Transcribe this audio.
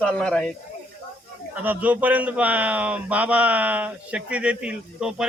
चालणार आहे? आता जोपर्यंत बाबा शक्ती देतील तोपर्यंत.